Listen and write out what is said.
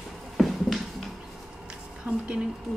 Pumpkin.